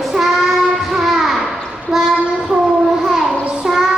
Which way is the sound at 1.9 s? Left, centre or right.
Centre.